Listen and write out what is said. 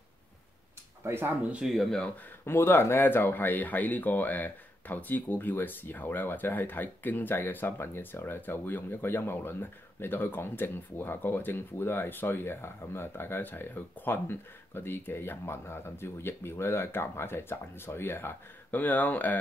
第三本書咁樣，咁好多人咧就係喺呢個投資股票嘅時候咧，或者係睇經濟嘅新聞嘅時候咧，就會用一個陰謀論咧嚟到去講政府嚇，個個政府都係衰嘅嚇，咁啊大家一齊去坤嗰啲嘅人民啊，甚至乎疫苗咧都係夾埋一齊賺水嘅嚇，咁樣。